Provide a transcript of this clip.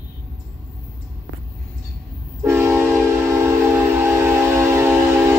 (no speech)